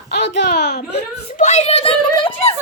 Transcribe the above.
Adam. Spider'dan bakalım.